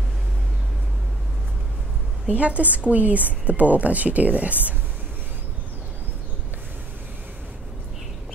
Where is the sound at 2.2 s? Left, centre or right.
Right.